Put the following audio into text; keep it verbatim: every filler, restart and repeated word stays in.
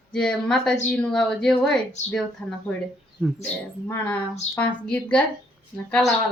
જે માતાજીનું આવો જે હોય દેવથાના ઘોડે, એટલે માણા પાંચ ગીત ગાય ને કાલાવાલા.